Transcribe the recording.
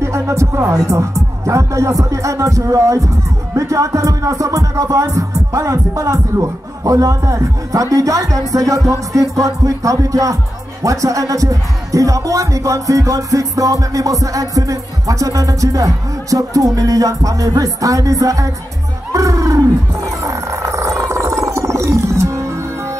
The energy right. Can't tell you so the energy right. Me can't tell you in some mega vibes. Balance it, balance it low. Hold on then. From the guy them say your tongue stiff, cut quick, cause we can. Watch your energy. Give a boy me gun fee, gun fix down. Make me bust your head for me. Watch your energy there. Chuck 2 million for me wrist. Time is a X.